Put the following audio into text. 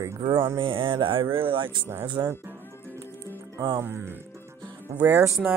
It grew on me, and I really like Sneyser. Rare